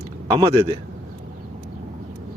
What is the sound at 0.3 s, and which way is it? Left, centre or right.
Speech, centre.